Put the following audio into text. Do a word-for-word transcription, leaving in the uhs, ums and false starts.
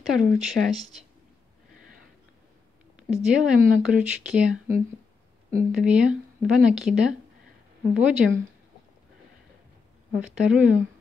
Вторую часть сделаем на крючке две, два накида, вводим во вторую.